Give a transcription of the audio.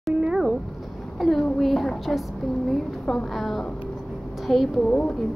Now. Hello, we have just been moved from our table in